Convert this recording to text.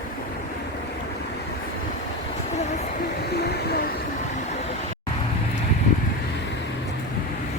Biraz.